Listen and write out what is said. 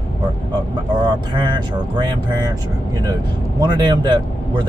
Or our parents or our grandparents, or, you know, one of them that were